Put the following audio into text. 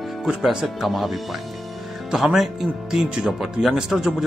कुछ पैसे कमा भी पाएंगे। तो हमें इन तीन चीज़ों पर, तो यंगस्टर जो मुझे